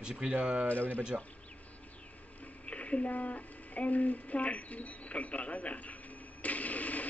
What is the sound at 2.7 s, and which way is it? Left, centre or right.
A woman's voice, left.